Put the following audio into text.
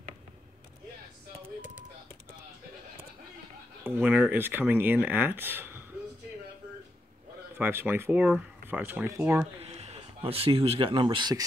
Winner is coming in at 524, 524. Let's see who's got number 16.